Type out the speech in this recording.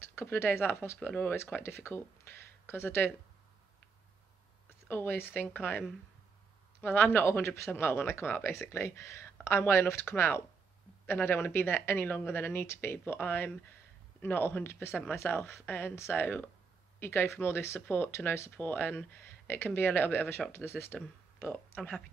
A couple of days out of hospital are always quite difficult because I don't always think I'm, well, I'm not 100% well when I come out, basically. I'm well enough to come out and I don't want to be there any longer than I need to be, but I'm not 100% myself, and so you go from all this support to no support, and it can be a little bit of a shock to the system, but I'm happy.